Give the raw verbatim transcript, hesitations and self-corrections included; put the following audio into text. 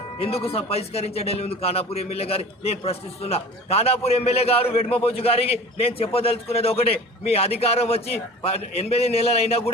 ఎందుకు స- పరిష్కరించడం లేదు ఖానాపూర్ ఎమ్మెల్యే గారు నేను ప్రశ్నిస్తున్నా. ఖానాపూర్ ఎమ్మెల్యే గారు వెడ్మబొజ్జు గారికి నేను చెప్పదలుచుకునేది ఒకటే, మీ అధికారం వచ్చి ప- ఎనిమిది నెలలైనా కూడా.